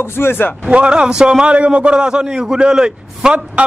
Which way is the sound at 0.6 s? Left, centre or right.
Right.